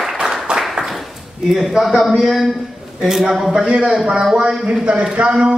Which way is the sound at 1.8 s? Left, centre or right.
Centre.